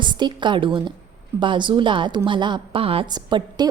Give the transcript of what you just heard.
स्वस्तिक काढून बाजूला तुम्हाला 5 पट्टे.